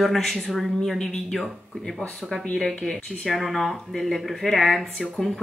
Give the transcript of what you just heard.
Giorno esce solo il mio di video, quindi posso capire che ci siano, no, delle preferenze o comunque.